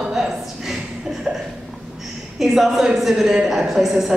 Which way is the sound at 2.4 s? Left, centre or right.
Centre.